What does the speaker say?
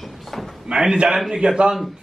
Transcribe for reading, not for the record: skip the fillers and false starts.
مع اني زعلان منك يا طنط.